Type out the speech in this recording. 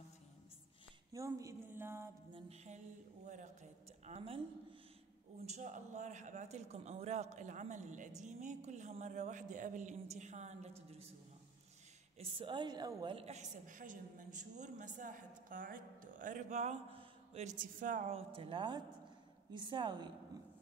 اليوم بإذن الله بدنا نحل ورقة عمل، وإن شاء الله رح أبعث لكم أوراق العمل القديمة كلها مرة واحدة قبل الامتحان لتدرسوها. السؤال الأول: احسب حجم منشور مساحة قاعدته 4 وارتفاعه 3 يساوي.